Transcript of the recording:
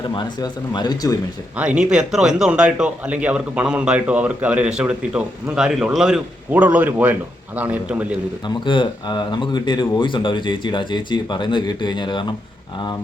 മാനസികാവസ്ഥ മരവിച്ചു പോയി മനുഷ്യൻ. ഇനിയിപ്പോൾ എത്ര എന്തോ ഉണ്ടായിട്ടോ അല്ലെങ്കിൽ അവർക്ക് പണമുണ്ടായിട്ടോ അവർക്ക് അവരെ രക്ഷപ്പെടുത്തിയിട്ടോ ഒന്നും കാര്യമില്ല. ഉള്ളവർ കൂടെ ഉള്ളവർ പോയല്ലോ, അതാണ് ഏറ്റവും വലിയ ഒരു ഇത്. നമുക്ക് കിട്ടിയൊരു വോയിസ് ഉണ്ട് ഒരു ചേച്ചിയുടെ. ആ ചേച്ചി പറയുന്നത് കേട്ട് കഴിഞ്ഞാൽ, കാരണം